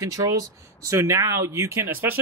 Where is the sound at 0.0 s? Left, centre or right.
Right.